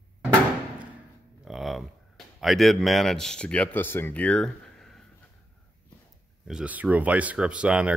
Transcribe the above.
I did manage to get this in gear. I just threw a Vise-Grips on there,